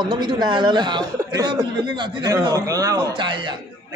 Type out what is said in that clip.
ต้องมิถุนาแล้วเลย ว่ามันจะเป็นเรื่องราวที่เราเข้าใจอ่ะ